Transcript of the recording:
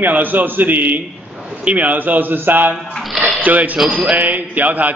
秒的时候是0，1秒的时候是3，就可以求出 A delta。